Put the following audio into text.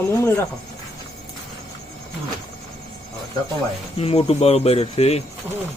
ઉમણી રાખો. મોટું બરોબર જ છે.